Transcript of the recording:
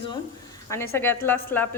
आणि सगळ्यात लास्टला आपल्या.